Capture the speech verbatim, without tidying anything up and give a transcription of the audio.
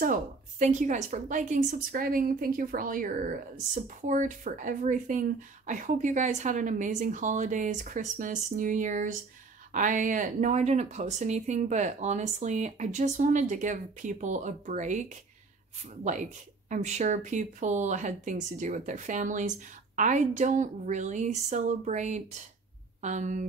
So thank you guys for liking, subscribing. Thank you for all your support, for everything. I hope you guys had an amazing holidays, Christmas, New Year's. I know I didn't post anything, but honestly, I just wanted to give people a break. Like, I'm sure people had things to do with their families. I don't really celebrate um,